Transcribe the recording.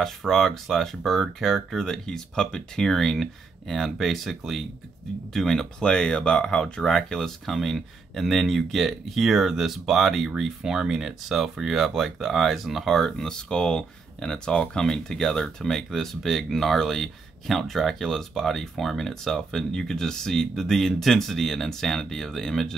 Frog slash bird character that he's puppeteering and basically doing a play about how Dracula's coming. And then you get here this body reforming itself where you have like the eyes and the heart and the skull, and it's all coming together to make this big gnarly Count Dracula's body forming itself. And you could just see the intensity and insanity of the images.